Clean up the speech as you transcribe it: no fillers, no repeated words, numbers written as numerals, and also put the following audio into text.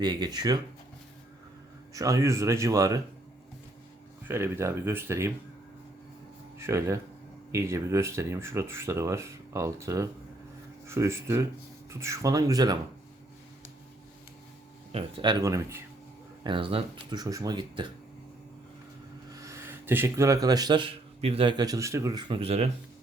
Diye geçiyor. Şu an 100 lira civarı. Şöyle bir daha bir göstereyim. Şöyle iyice bir göstereyim. Şurada tuşları var. Altı. Şu üstü. Tutuşu falan güzel ama. Evet, ergonomik. En azından tutuş hoşuma gitti. Teşekkürler arkadaşlar. Bir dahaki açılışta görüşmek üzere.